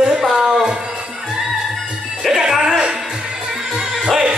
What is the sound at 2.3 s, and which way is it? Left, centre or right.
Music, centre.